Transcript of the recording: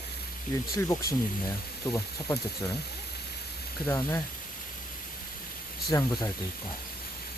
이건 칠복신이 있네요. 첫 번째 줄. 그 다음에 지장보살도 있고.